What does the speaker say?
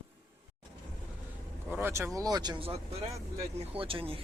Короче, волочим зад-перед, блядь, не хоче ні.